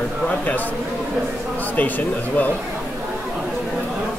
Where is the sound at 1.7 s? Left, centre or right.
Left.